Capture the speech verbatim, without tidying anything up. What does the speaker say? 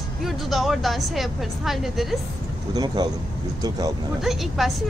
Yurdu da oradan şey yaparız, hallederiz. Burada mı kaldın? Yurtta mı kaldın herhalde? Burada ilk başta.